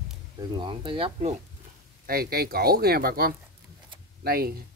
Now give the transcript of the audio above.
Từ ngọn tới gốc luôn. Đây cây cổ nha bà con. Đây.